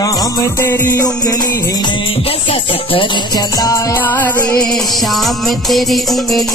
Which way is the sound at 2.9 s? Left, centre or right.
Centre.